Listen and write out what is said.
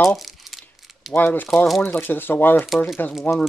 Wireless car horns. Like I said, this is a wireless version. It comes with one